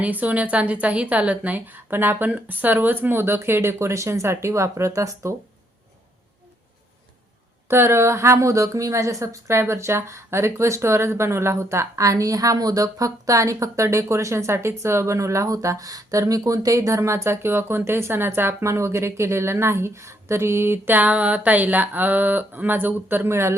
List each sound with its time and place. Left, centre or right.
0.0 s a woman's voice: centre; by 5.3 s right
7.7 s a woman's voice: right